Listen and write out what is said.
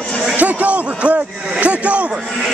Kick over, Craig. Kick over.